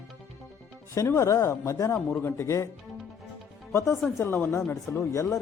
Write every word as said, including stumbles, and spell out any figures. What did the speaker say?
ಶನಿವಾರ ಮಧ್ಯಾಹ್ನ ಮೂರು ಗಂಟೆಗೆ ಪಥಸಂಚಲನವನ್ನು ನಡೆಸಲು ಎಲ್ಲ.